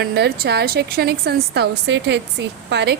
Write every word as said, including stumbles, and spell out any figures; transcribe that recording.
Under ચાર શૈક્ષણિક સંસ્થાઓ શેઠ એચસી પારેખ.